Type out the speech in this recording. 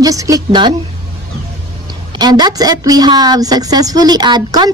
Just click done. And that's it. We have successfully add contact.